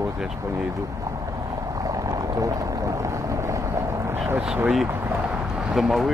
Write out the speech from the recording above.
Вот я по ней иду. Для того, чтобы там решать свои домовые.